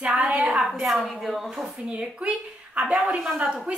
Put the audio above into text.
Abbiamo, può finire qui. Abbiamo rimandato questo.